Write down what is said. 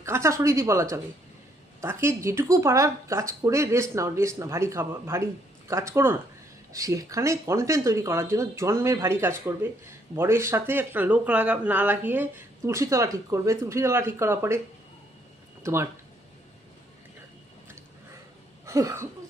কাঁচা শরীরই বলা চলে। তাকে যেটুকু পারার কাজ করে রেস্ট নাও, রেস্ট না, ভারী খাবার, ভারী কাজ করো না। সেখানে কন্টেন্ট তৈরি করার জন্য জন্মের ভারী কাজ করবে। বরের সাথে একটা লোক না লাগিয়ে তুলসীতলা ঠিক করবে। তুলসীতলা ঠিক করার পরে তোমার।